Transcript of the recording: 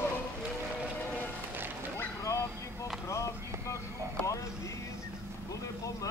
По правді, по правді кажу вам, він, коли помер.